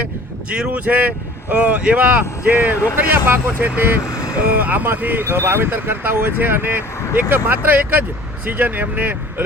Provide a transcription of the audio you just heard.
જીરું છે, એવા જે રોકડિયા પાકો છે તે આમાંથી વાવેતર કરતા હોય છે અને માત્ર એક જ સિઝન એમને.